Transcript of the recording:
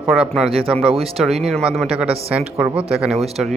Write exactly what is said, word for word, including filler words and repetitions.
তারপর আপনার যেহেতু আমরা ওয়েস্টার্ন ইউনিয়নের মাধ্যমে টাকাটা সেন্ড করব, তো এখানে ওয়েস্টার্ন।